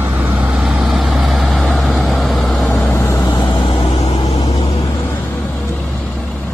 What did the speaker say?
(no speech)